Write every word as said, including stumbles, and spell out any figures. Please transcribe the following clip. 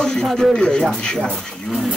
Definition of you.